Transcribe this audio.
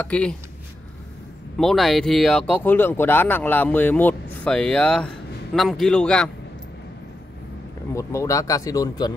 Kỹ. Mẫu này thì có khối lượng của đá nặng là 11,5 kg. Một mẫu đá Cassidon chuẩn